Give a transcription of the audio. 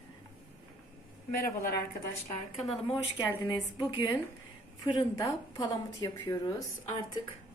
Merhabalar arkadaşlar, kanalıma hoş geldiniz. Bugün fırında palamut yapıyoruz. Artık